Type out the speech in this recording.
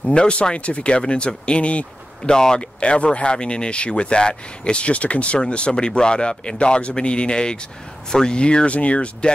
No scientific evidence of any dog ever having an issue with that. It's just a concern that somebody brought up, and dogs have been eating eggs for years and years, decades.